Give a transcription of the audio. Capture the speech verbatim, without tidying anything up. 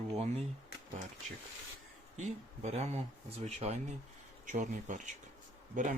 Червоний перчик. І беремо звичайний чорний перчик. Беремо.